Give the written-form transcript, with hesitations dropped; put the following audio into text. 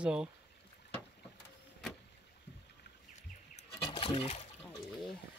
Zo. Aí.